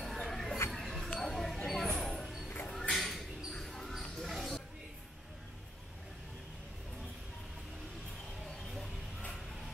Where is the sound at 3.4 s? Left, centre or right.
Centre.